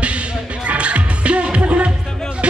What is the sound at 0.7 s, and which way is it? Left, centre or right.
Music, right.